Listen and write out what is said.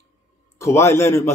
Kawhi Leonard must